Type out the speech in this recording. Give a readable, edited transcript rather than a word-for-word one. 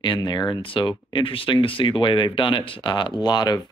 in there. And so interesting to see the way they've done it. A lot of